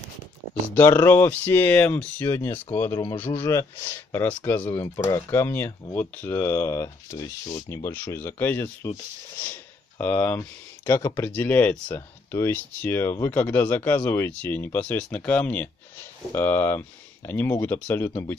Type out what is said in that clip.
Здорово всем! Сегодня Скалодрома Жужа. Рассказываем про камни. Вот, то есть вот небольшой заказец тут. Как определяется? То есть вы когда заказываете непосредственно камни, они могут абсолютно быть.